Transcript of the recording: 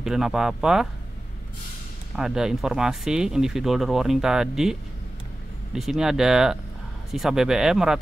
Nampilin apa-apa. Ada informasi individual door warning tadi. Di sini ada sisa BBM.